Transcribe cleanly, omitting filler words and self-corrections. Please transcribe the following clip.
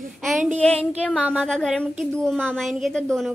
And ये इनके मामा का घर है, उनके दो मामा इनके, तो दोनों।